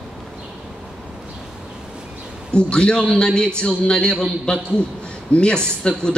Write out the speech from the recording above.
Углем наметил на левом боку место, куда